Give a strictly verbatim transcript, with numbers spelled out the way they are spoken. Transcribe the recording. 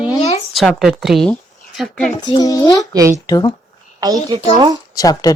Chapter three Chapter three, eight to eight to chapter.